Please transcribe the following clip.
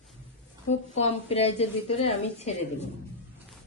খুব কম প্রাইজের ভিতরে আমি ছেড়ে দিব।